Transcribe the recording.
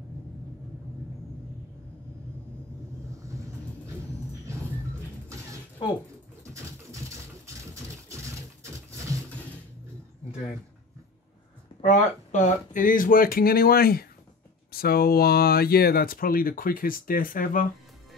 Oh, I'm dead. All right, but it is working anyway. So yeah, that's probably the quickest death ever.